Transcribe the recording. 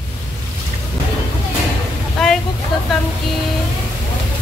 쌀국수 삶기.